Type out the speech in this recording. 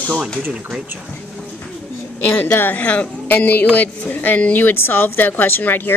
Going, you're doing a great job. And you would solve the question right here.